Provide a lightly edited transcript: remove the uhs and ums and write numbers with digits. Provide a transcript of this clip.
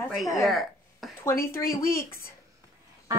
Right here. 23 weeks.